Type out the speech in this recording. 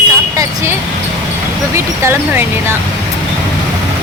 சாப்பிட்டாச்சு, இப்போ வீட்டுக்கு கிளம்ப வேண்டியதான்.